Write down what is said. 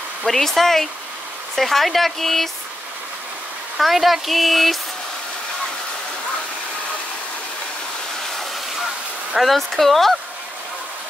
What do you say? Say hi, duckies. Hi, duckies. Are those cool?